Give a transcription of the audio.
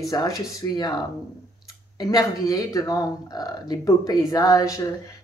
Je suis émerveillée devant les beaux paysages.